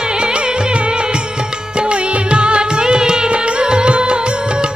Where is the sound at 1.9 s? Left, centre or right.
Right.